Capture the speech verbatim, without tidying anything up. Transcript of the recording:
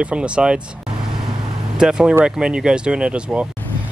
From the sides. Definitely recommend you guys doing it as well.